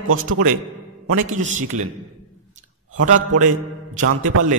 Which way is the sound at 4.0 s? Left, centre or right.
Right.